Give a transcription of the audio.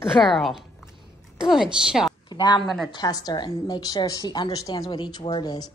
Girl. Good job. Now I'm going to test her and make sure she understands what each word is.